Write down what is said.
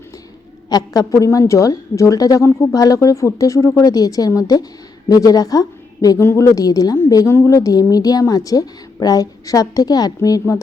1 cup পরিমাণ জল। ঝোলটা যখন খুব ভালো করে ফুটতে শুরু করে দিয়েছে, এর মধ্যে ভেজে রাখা বেগুনগুলো দিয়ে দিলাম। বেগুনগুলো দিয়ে মিডিয়াম আছে প্রায় 7 থেকে 8 মিনিট মতো।